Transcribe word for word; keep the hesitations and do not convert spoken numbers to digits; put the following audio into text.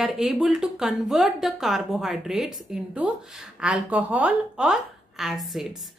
Are able to convert the carbohydrates into alcohol or acids.